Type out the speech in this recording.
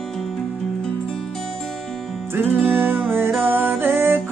दिल मेरा देखो।